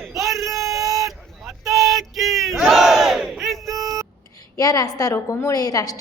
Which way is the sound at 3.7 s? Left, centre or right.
Right.